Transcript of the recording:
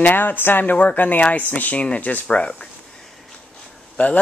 Now it's time to work on the ice machine that just broke. But